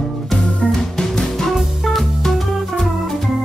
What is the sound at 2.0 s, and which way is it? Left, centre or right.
Music, centre.